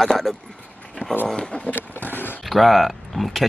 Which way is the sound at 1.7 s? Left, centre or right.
Left.